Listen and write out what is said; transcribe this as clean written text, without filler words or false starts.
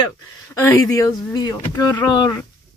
Ay, Dios mío, qué horror.